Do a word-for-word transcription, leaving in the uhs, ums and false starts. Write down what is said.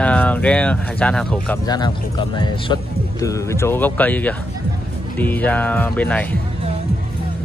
À, cái gian hàng thổ cẩm, gian hàng thổ cẩm này xuất từ cái chỗ gốc cây kìa đi ra bên này.